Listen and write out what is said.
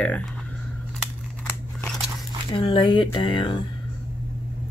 And lay it down.